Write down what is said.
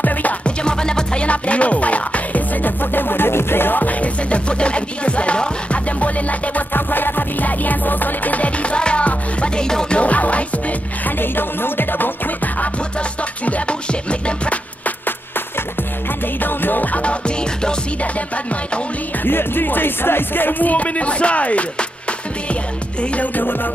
Did your mother never tell you not play with fire? Instead of foot them wanna be player. Instead of foot them envious liar. Have them balling like they was town crier. Happy like the and so solid is their desire. But they don't know how I spit, and they don't know that I won't quit. I put a stop to their bullshit, make them and they don't know about D. Don't see that they're bad mind only. Yeah, DJ Stacks getting warm in inside. They don't know about.